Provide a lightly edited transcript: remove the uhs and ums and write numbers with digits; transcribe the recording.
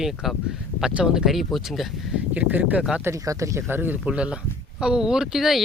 பச்சை வந்து கருகி போச்சுங்க. இருக்க இருக்க காத்தடி காத்தடிக்க கருகுது புல்லெல்லாம். அவள் ஒருத்தி தான்.